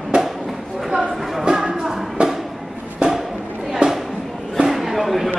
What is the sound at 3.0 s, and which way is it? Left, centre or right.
Music, right.